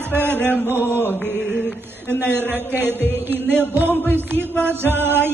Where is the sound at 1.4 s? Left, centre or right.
Centre.